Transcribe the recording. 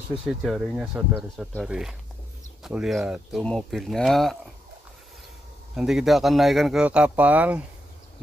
Sisi jaringnya saudara-saudari. Tuh lihat tuh mobilnya. Nanti kita akan naikkan ke kapal.